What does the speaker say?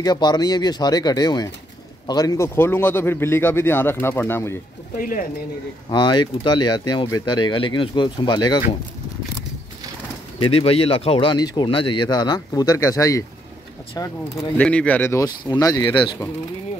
क्या पर नहीं है, ये सारे कटे हुए हैं। अगर इनको खोलूंगा तो फिर बिल्ली का भी ध्यान रखना पड़ना है मुझे। कुत्ता ही ले आने नहीं। हाँ, एक कुत्ता ले आते हैं, वो बेहतर रहेगा, लेकिन उसको संभालेगा कौन? यदि भाई ये लाखा उड़ा नहीं, इसको उड़ना चाहिए था ना। कबूतर कैसा है ये? अच्छा कबूतर है। लेकिन नहीं प्यारे दोस्त, उड़ना चाहिए था इसको। जरूरी नहीं।